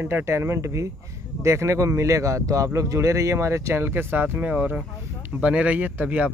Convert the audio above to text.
Entertainment भी देखने को मिलेगा। तो आप लोग जुड़े रहिए हमारे चैनल के साथ में और बने रहिए, तभी आप।